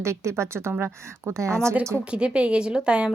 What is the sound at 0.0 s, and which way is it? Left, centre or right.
Speech, right.